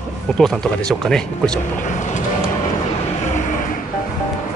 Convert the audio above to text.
お父さんとかでしょうかね。よっこいしょと。